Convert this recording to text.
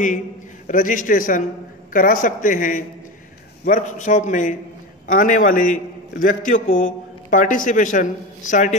Registration करा सकते हैं। वर्कशॉप में आने वाले व्यक्तियों को पार्टिसिपेशन।